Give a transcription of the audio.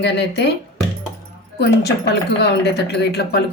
అయితే కొంచెం పలుకుగా ఉండేటట్లుగా ఇట్లా పలుకు.